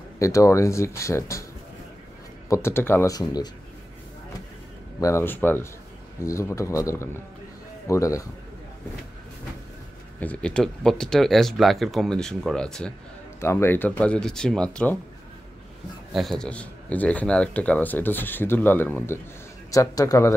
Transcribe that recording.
এটা orange shade, প্রত্যেকটা colour সুন্দর। বেনারস পাড়ের দুপাট্টা খোলা দরকার নেই, বইটা দেখো। এই যে এটা প্রত্যেকটা অ্যাশ ব্ল্যাকের কম্বিনেশন করা আছে। তো আমরা এটার প্রাইস দিচ্ছি মাত্র 1000। এই যে এখানে আরেকটা কালার আছে, এটা হচ্ছে সিঁদুর লালের মধ্যে, চারটা কালার।